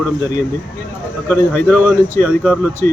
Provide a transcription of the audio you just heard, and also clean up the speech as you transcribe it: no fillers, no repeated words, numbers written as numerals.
జరిగింది. అక్కడ హైదరాబాద్ నుంచి అధికారులు వచ్చి.